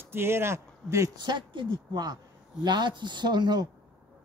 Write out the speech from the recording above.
Era dei cecchi di qua, là ci sono.